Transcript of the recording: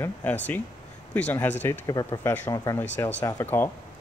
SE, please don't hesitate to give our professional and friendly sales staff a call.